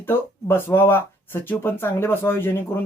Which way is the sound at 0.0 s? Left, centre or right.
Left.